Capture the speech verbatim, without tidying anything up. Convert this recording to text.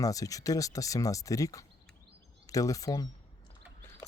чотириста, сімнадцятий рік, телефон.